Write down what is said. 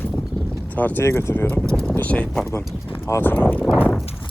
Tartıya götürüyorum. Pardon. Hatunu.